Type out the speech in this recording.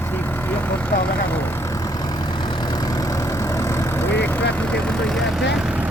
ইয়ে করতে হবে না গো। ওই একটু একটু যেগুলো ইয়ে আছে।